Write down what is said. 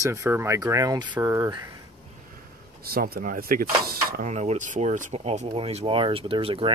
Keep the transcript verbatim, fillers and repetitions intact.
And for my ground for something. I think it's, I don't know what it's for. It's off of one of these wires, but there's a ground.